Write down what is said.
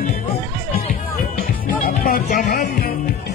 Àpáta máa ń.